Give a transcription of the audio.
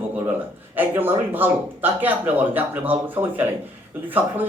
করবে না। একজন মানুষ ভালো, তাকে আপনি বলেন যে আপনি ভালো, সমস্যা নেই, কিন্তু সবসময়।